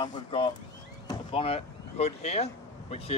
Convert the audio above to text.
We've got the bonnet hood here, which